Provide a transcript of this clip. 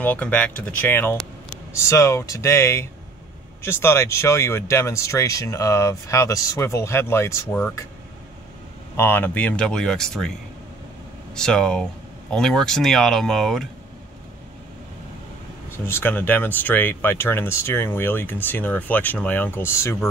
Welcome back to the channel. So today, just thought I'd show you a demonstration of how the swivel headlights work on a BMW X3. So, only works in the auto mode. So I'm just going to demonstrate by turning the steering wheel. You can see in the reflection of my uncle's Subaru.